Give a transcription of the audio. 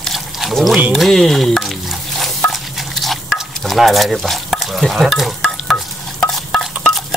อุ้ย อุ้ย น้ำลายไหลเด้อปะ